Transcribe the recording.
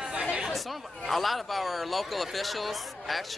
A lot of our local officials